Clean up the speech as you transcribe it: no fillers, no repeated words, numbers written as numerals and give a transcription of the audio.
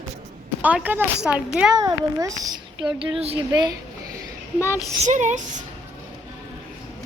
Arkadaşlar, diğer arabamız gördüğünüz gibi Mercedes.